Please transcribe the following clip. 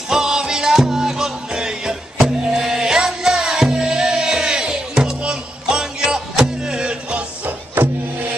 A világot nőjön, hey, hey, dobom hangja erőt hozzon.